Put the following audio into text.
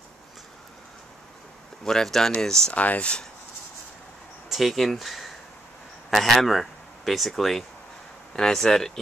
What I've done is I've taken a hammer, basically, and I said,